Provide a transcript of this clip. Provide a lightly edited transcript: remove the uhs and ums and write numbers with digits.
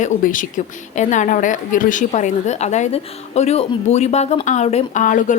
ഉപേക്ഷിക്കും എന്നാണ് അവിടെ ഋഷി പറയുന്നത്. അതായത് ഒരു ഭൂരിഭാഗം ആളുകളും.